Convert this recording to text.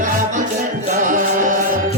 Ramachandra.